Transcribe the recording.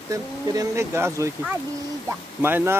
Querendo negar a Zoe aqui. Mas na